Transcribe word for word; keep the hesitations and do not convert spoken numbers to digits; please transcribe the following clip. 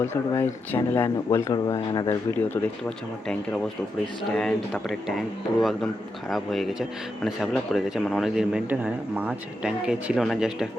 Welcome to my channel and welcome to my another video. তো দেখতে পাচ্ছ আমার ট্যাঙ্কের অবস্থা, উপরে স্ট্যান্ড, তারপরে ট্যাঙ্ক পুরো একদম খারাপ হয়ে গেছে, মানে শ্যাওলা পড়ে গেছে, মানে অনেকদিন মেনটেন হয় না। মাছ ট্যাঙ্কে ছিল না, জাস্ট।